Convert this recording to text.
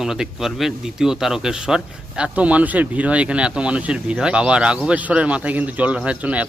তোমরা দেখতে পারবে দ্বিতীয় তারকেশ্বর। এত মানুষের ভিড় হয় এখানে, এত মানুষের ভিড় হয়। বাবা রাঘবেশ্বরের মাথায় কিন্তু জল ঢালার জন্য এত